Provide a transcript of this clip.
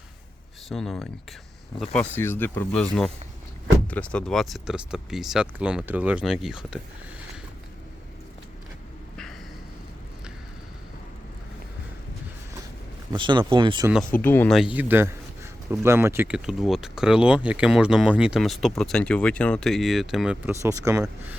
Все новеньке. Запас їзди приблизно 320-350 км, залежно як їхати. Машина повністю на ходу, вона їде. Проблема тільки тут от крило, яке можна магнітами 100% витягнути і тими присосками.